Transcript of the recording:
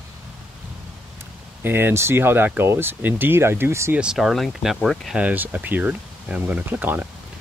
And see how that goes. Indeed, I do see a Starlink network has appeared, and I'm going to click on it.